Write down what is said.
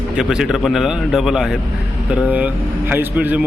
Capacitor पण याला double आहेत. तर हाय स्पीड जे.